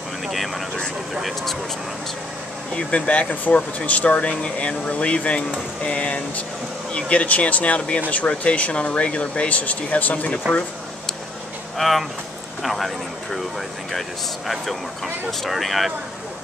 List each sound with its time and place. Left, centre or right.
0.3 s speech: centre
2.7 s speech: left
11.8 s speech: centre
15.4 s speech: centre